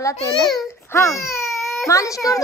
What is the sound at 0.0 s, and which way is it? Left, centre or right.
A woman's voice, centre.